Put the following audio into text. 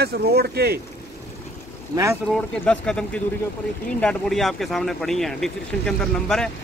महस road के 10 कदम की दूरी के ऊपर ये 3 डेड बॉडी आपके सामने पड़ी हैं। डिस्क्रिप्शन के अंदर नंबर है।